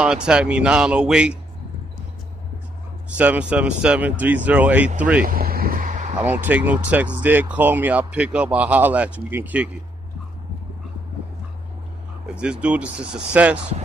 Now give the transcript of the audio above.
Contact me 908-777-3083. I don't take no texts there. Call me. I'll pick up. I'll holler at you. We can kick it. If this dude is a success,